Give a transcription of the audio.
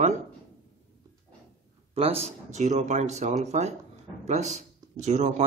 Plus 0.75 plus 0.